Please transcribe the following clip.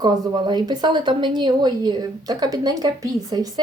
Показувала. І писали там мені: "Ой, така бідненька піца", і все.